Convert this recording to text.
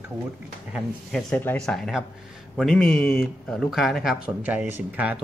ทูธ headset ไร้สายนะครับ วันนี้มีลูกค้านะครับสนใจสินค้า